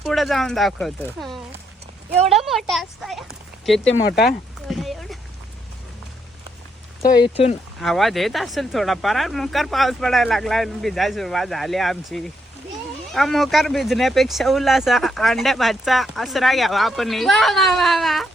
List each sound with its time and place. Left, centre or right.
0.0 s speech: centre
4.1 s speech: left
4.7 s a sound: centre
7.0 s speech: left
7.8 s speech: centre